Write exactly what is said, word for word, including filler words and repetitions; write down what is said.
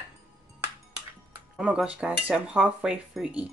Oh my gosh guys, so I'm halfway through each.